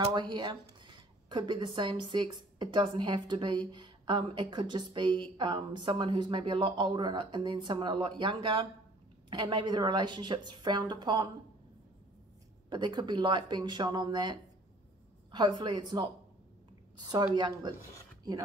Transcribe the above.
Here. Could be the same sex. It doesn't have to be. It could just be someone who's maybe a lot older and then someone a lot younger. And maybe the relationship's frowned upon. But there could be light being shone on that. Hopefully it's not so young that, you know.